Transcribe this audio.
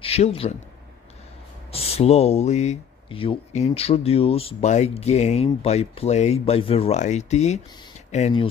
Children. Slowly you introduce by game, by play, by variety, and you